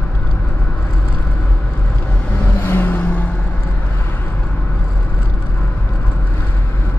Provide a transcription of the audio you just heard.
(no speech)